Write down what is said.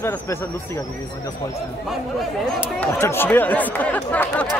Wäre das besser lustiger gewesen, wenn das Holz wäre. Weil das schwer ist.